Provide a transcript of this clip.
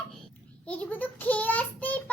এইটুকু তো খেয়ে আসতেই।